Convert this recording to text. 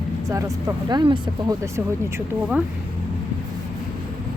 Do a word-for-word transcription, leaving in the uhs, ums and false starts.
Зараз прогуляємося, погода сьогодні чудова.